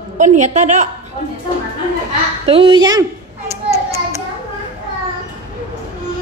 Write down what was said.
Ôn hiệt ta đó. Từ giang.